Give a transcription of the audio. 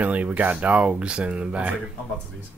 We got dogs in the back. One second, I'm about to sneeze.